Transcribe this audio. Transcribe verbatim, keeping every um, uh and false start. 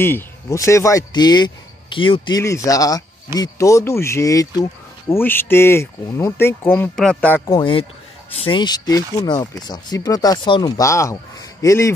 E você vai ter que utilizar de todo jeito o esterco. Não tem como plantar coentro sem esterco não, pessoal. Se plantar só no barro, ele